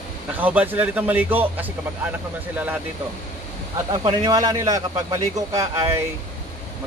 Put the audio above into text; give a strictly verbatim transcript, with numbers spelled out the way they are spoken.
Nakahubad sila dito maligo kasi kamag-anak naman sila lahat dito. At ang paniniwala nila, kapag maligo ka ay